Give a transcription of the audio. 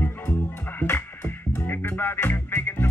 Everybody just making the.